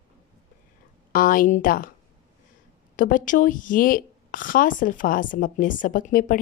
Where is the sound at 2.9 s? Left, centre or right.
Left.